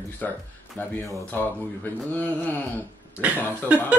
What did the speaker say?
You start not being able to talk, move your face. This one, I'm still fine.